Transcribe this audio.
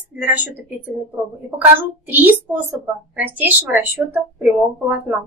для расчета петельной пробы и покажу три способа простейшего расчета прямого полотна.